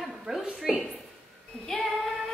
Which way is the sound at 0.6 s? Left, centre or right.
Centre.